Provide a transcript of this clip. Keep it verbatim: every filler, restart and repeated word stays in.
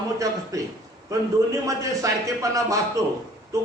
असते, पण दोन्हीमध्ये सारखेपणा भासतो तो.